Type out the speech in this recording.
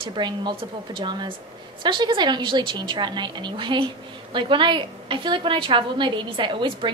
To bring multiple pajamas, especially because I don't usually change her at night anyway. Like I feel like when I travel with my babies, I always bring